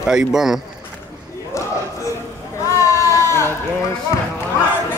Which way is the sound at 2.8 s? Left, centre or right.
Left.